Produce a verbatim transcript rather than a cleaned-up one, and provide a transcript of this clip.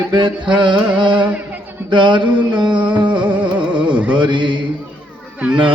ব্যথা দারুণ হরি। না।